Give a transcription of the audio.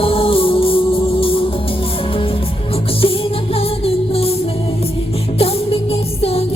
혹시나 하는 맘에 텅 빈 객석.